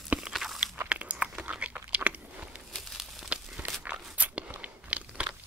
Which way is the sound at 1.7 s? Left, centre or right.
Right.